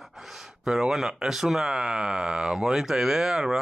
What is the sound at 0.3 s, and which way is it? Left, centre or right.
Speech, centre.